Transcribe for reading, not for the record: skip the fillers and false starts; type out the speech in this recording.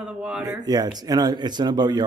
Of the water. Yeah, it's in a boatyard.